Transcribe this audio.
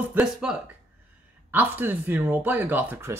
This book, After the Funeral by Agotha Christie.